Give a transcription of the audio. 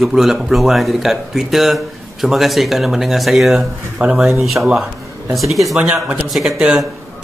70-80 orang ada dekat Twitter. Terima kasih kerana mendengar saya pada malam ini, insyaAllah. Dan sedikit sebanyak macam saya kata,